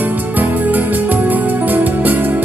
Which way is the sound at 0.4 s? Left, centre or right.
Right.